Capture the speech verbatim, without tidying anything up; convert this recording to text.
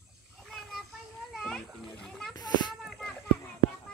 Naik kapal dulu. Naik nama kakak naik kapal.